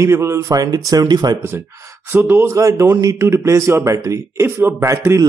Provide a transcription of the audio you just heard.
People will find it 75%. So those guys don't need to replace your battery. If your battery